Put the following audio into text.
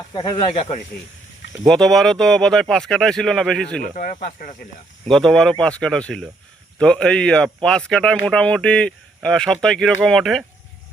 5 কাঠা জায়গা করেছি। গতবারও তো বোধহয় 5 কাটাই ছিল না বেশি ছিল? গতবারে 5 কাঠা ছিল। গতবারও 5 কাটা ছিল। তো এই 5 কাটায় মোটামুটি সপ্তাহে কীরকম ওঠে?